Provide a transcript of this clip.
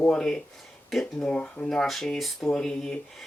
Горы, пятно в нашей истории.